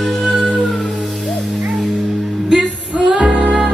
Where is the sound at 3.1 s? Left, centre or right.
Right.